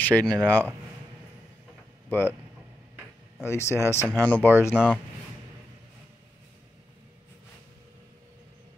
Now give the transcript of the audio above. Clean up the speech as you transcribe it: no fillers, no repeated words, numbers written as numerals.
Straighten it out, but at least it has some handlebars now.